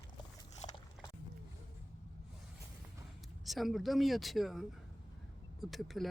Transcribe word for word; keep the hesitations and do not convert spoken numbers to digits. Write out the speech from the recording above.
Sen burada mı yatıyorsun? Bu tepeler.